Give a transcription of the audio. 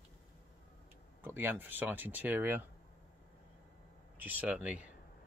Got the anthracite interior, which is certainly